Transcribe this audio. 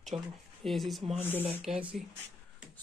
چلو، ایہہ سی سامان جو لے کے آئے سی۔